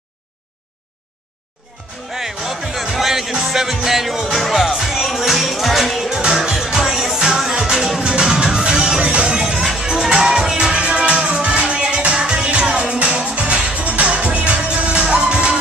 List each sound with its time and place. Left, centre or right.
2.1 s music: centre